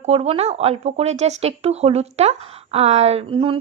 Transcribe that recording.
করব না, অল্প করে জাস্ট একটু হলুদটা আর নুন।